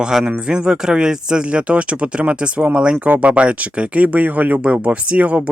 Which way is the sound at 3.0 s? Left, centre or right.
Right.